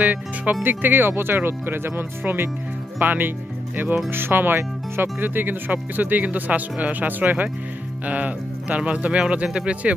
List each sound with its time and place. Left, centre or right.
0.0 s speech: right